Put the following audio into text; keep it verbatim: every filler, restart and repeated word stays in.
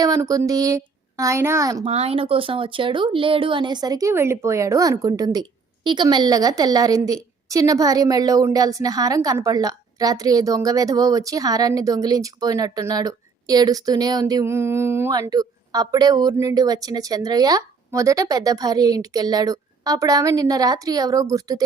ఏమనుకుంది, ఆయన మా ఆయన కోసం వచ్చాడు, లేడు అనేసరికి వెళ్ళిపోయాడు అనుకుంటుంది. ఇక మెల్లగా తెల్లారింది. చిన్న భార్య మెళ్ళో ఉండాల్సిన హారం కనపడలా. రాత్రి ఏ దొంగ వెధవో వచ్చి హారాన్ని దొంగిలించుకుపోయినట్టున్నాడు. ఏడుస్తూనే ఉంది ఊ అంటూ. అప్పుడే ఊరు నుండి వచ్చిన చంద్రయ్య మొదట పెద్ద భార్య ఇంటికెళ్ళాడు. అప్పుడు ఆమె నిన్న రాత్రి ఎవరో గుర్తు.